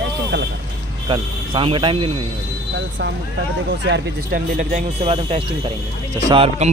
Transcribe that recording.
Testing कल शाम के टाइम दिन में ही होगी? कल शाम तक देखो CRP जिस टाइम भी लग जाएंगे उसके बाद हम टेस्टिंग करेंगे। अच्छा, CRP।